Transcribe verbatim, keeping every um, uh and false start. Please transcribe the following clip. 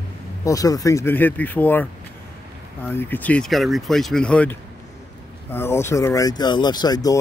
Also, the thing's been hit before. Uh, you can see it's got a replacement hood. Uh, also, the right, uh, left side door.